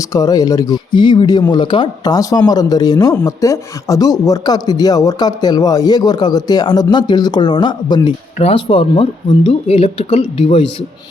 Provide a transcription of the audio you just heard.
ನಮಸ್ಕಾರ ಎಲ್ಲರಿಗೂ. ಈ ವಿಡಿಯೋ ಮೂಲಕ ಟ್ರಾನ್ಸ್ಫಾರ್ಮರ್ ಅಂದರೆ ಏನು ಮತ್ತು ಅದು ವರ್ಕ್ ಆಗ್ತಿದೆಯಾ, ವರ್ಕ್ ಆಗ್ತಾ ಇಲ್ವಾ, ಹೇಗೆ ವರ್ಕ್ ಆಗುತ್ತೆ ಅನ್ನೋದನ್ನ ತಿಳಿದುಕೊಳ್ಳೋಣ ಬನ್ನಿ. ಟ್ರಾನ್ಸ್ಫಾರ್ಮರ್ ಒಂದು ಎಲೆಕ್ಟ್ರಿಕಲ್ ಡಿವೈಸ್.